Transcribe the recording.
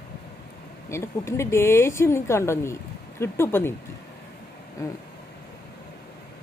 എന്റെ കുട്ടിന്റെ ദേഷ്യം നീ കണ്ടോ? നീ കിട്ടും ഇപ്പം നിനക്ക്.